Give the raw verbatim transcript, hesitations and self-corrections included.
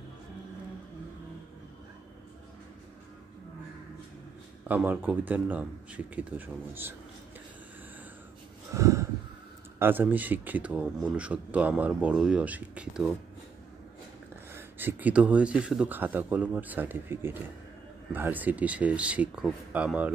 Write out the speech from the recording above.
আমার কবিতার নাম শিক্ষিত সমাজ। আজ আমি শিক্ষিত, মনুষ্যত্ব আমার বড়ই অশিক্ষিত। শিক্ষিত হয়েছি শুধু খাতা কলম আর সার্টিফিকেটে। ভার্সিটি শেষ, শিক্ষক আমার।